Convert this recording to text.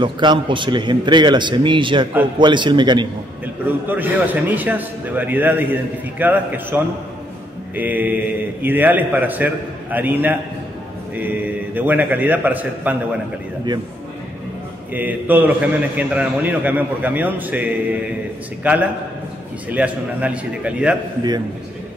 Los campos, se les entrega la semilla, ¿cuál es el mecanismo? El productor lleva semillas de variedades identificadas que son ideales para hacer harina de buena calidad, para hacer pan de buena calidad. Bien. Todos los camiones que entran al molino, camión por camión, se cala y se le hace un análisis de calidad. Bien.